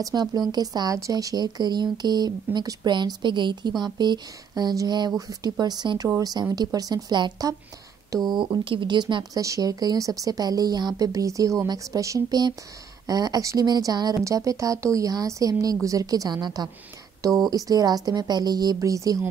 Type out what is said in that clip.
आज मैं आप लोगों के साथ जो है शेयर कर रही हूँ कि मैं कुछ ब्रांड्स पे गई थी, वहाँ पे जो है वो 50% और 70% फ्लैट था, तो उनकी वीडियोस मैं आपके साथ शेयर कर रही हूँ। सबसे पहले यहाँ पे breezy home expression पे है। एक्चुअली मैंने जाना रमजा पे था, तो यहाँ से हमने गुजर के जाना था, तो इसलिए रास्ते में पहले ये ब्रीज़ी होम।